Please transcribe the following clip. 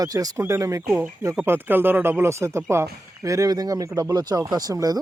చేసుకుంటేనే మీకు ఈ యొక్క పథకాల ద్వారా డబ్బులు వస్తాయి తప్ప వేరే విధంగా మీకు డబ్బులు వచ్చే అవకాశం లేదు.